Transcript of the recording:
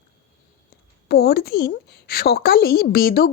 পরদিন সকালেই বেদ।